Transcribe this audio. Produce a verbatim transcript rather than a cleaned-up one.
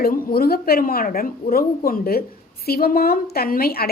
முருகப்பெருமானுடன் உறவு கொண்டு சிவமாம் தன்மை.